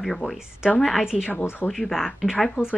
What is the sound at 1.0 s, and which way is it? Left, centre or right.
Speech, centre.